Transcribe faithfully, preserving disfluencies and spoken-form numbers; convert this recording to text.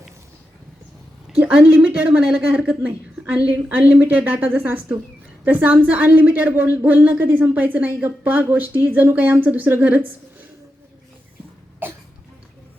की अनलिमिटेड म्हणायला काय हरकत नाही. अनलि अनलिमिटेड डाटा जसा असतो तसं आमचं अनलिमिटेड बोल बोलणं कधी संपायचं नाही. गप्पा गोष्टी, जणू काही आमचं दुसरं घरच.